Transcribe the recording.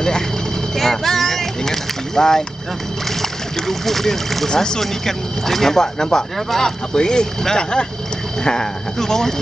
Okay, bye. Ingat nak Bye. Ada lubuk dia. Bersusun ikan macam ni. Nampak, nampak. Apa lagi? Dah. Tu bawah tu.